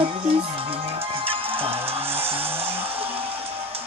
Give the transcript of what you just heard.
Please.